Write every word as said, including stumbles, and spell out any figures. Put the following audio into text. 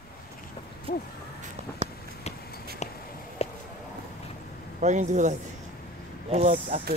We're gonna do like pull-ups after.